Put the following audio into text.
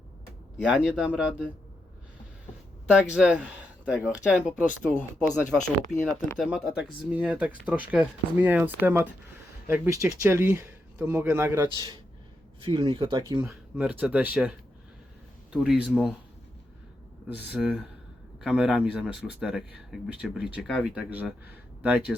Ja nie dam rady. Także tego, chciałem po prostu poznać Waszą opinię na ten temat, a tak troszkę zmieniając temat, jakbyście chcieli, to mogę nagrać filmik o takim Mercedesie Turismo z kamerami zamiast lusterek, jakbyście byli ciekawi, także dajcie.